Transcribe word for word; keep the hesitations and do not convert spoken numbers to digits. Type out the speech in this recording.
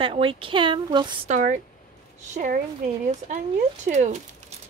That way Kim will start sharing videos on YouTube.